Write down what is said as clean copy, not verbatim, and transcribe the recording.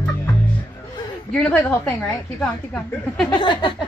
You're gonna play the whole thing, right? Keep going, keep going.